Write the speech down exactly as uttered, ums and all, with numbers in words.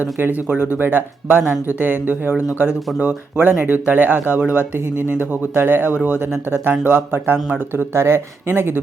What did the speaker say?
ಕೇಳಿಸಿಕೊಳ್ಳುವುದು ಬೇಡ, ಬಾ ನನ್ನ ಜೊತೆ ಎಂದು ಅವಳನ್ನು ಕರೆದುಕೊಂಡು ಒಳ ನಡೆಯುತ್ತಾಳೆ. ಆಗ ಅವಳು ಅತ್ತೆ ಹಿಂದಿನಿಂದ ಹೋಗುತ್ತಾಳೆ. ಅವರು ಹೋದ ನಂತರ ತಾಂಡೋ ಅಪ್ಪ ಟಾಂಗ್ ಮಾಡುತ್ತಿರುತ್ತಾರೆ, ನಿನಗಿದು.